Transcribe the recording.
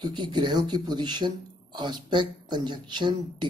क्योंकि ग्रहों की position, aspect, conjunction,